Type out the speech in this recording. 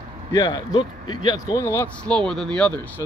Yeah, look, yeah, it's going a lot slower than the others. So